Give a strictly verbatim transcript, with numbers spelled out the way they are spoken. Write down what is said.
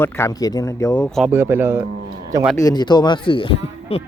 ดขามเขียนนี่นะเดี๋ยวขอเบอร์ไปเลยจังหวัดอื่นสิโทรมาซื้อ